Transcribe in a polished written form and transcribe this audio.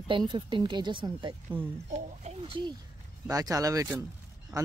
10-15 kgs ఉంటాయి. Bag చాలా wait ఉంది.